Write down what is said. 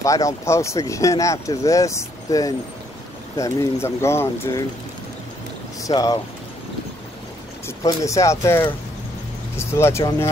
If I don't post again after this, then that means I'm gone, dude. So, just putting this out there just to let y'all know.